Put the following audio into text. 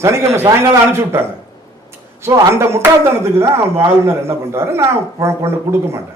சனிக்கிழமை சாயங்காலம் அனுப்பிச்சு விட்டாங்க. ஸோ அந்த முட்டாள்தனத்துக்கு தான் ஆளுநர் என்ன பண்றாரு, நான் கொண்டு கொடுக்க மாட்டேன்.